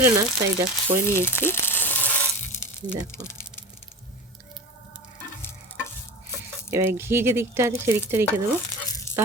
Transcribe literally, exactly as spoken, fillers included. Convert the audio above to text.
না, তাই দেখো করে নিয়েছি। দেখো এবার ঘি যে দিকটা আছে সেদিকটা রেখে দেবো।